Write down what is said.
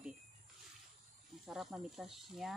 Ang sarap mamitas niya.